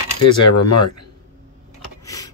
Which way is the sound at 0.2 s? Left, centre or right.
Left.